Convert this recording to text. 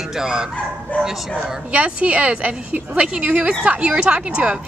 Dog. Yes, you are. Yes, he is. And he knew you were talking to him.